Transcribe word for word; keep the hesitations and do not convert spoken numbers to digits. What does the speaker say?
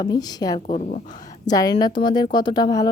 আমি শেয়ার করব। জানি না তোমাদের কতটা ভালো।